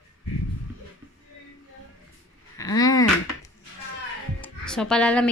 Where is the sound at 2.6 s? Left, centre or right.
Centre.